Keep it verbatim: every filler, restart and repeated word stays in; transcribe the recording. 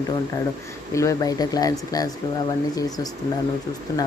అంటూ ఉంటాడు. వీళ్ళు బయట క్లాస్ క్లాసులు అవన్నీ చేసి వస్తున్నారు, నువ్వు చూస్తున్నావా?